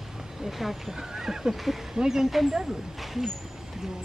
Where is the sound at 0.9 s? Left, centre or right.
Centre.